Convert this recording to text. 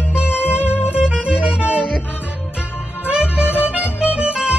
(no speech)